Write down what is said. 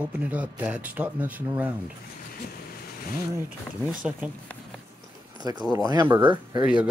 Open it up, Dad. Stop messing around. All right, give me a second. It's like a little hamburger. Here you go.